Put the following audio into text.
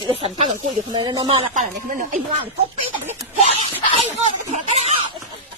ꯂꯩꯁꯥꯕꯤ ꯄꯥꯈꯪ ꯀꯣꯏꯗꯣ ꯈꯪꯕ꯭ꯔꯥ? ꯅꯃꯥ ꯅꯄꯥꯅꯅꯦ ꯈꯪꯕ꯭ꯔꯥ? ꯑꯩ ꯃꯃꯥꯡꯗ ꯀꯣꯛꯄꯤꯗꯕꯅꯦ꯫ ꯑꯩ ꯉꯥꯎꯕꯗ ꯊꯣꯔꯛꯀꯅꯤ꯫